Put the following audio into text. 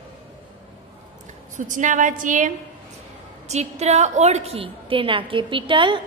સૂચના વાંચીએ. ચિત્ર ઓળખી તેના કેપિટલ.